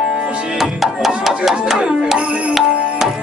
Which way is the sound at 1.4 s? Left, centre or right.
Centre.